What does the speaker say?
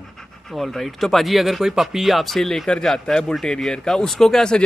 All right, तो पाजी अगर कोई पपी आपसे लेकर जाता है बुल टेरियर का, उसको क्या सजेस्ट?